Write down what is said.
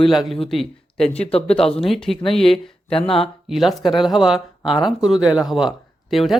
लागली होती. त्यांची तब्येत अजूनही ठीक नाहीये. त्यांना इलाज करायला हवा, आराम करू द्यायला हवा. तेवढ्यात.